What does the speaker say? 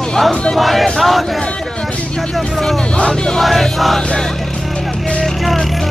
हम तुम्हारे साथ हैं। कदम बढ़ाओ, हम तुम्हारे साथ हैं।